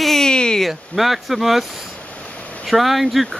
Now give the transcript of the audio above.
Maximus trying to